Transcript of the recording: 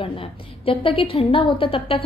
करना है। जब तक ये ठंडा होता है तब तक।